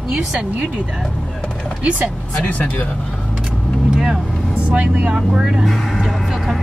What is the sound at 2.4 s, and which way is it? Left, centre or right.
Speech, left.